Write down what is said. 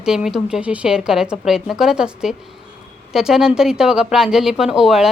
ते मी तुमच्याशी शेअर करायचा प्रयत्न करत असते. त्याच्यानंतर इथं बघा, प्रांजलनी पण ओवाळला.